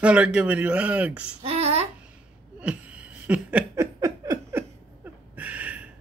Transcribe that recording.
They're giving you hugs. Uh-huh.